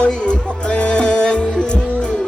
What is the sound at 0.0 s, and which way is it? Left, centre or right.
Music, left.